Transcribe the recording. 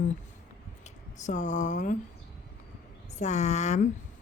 2 3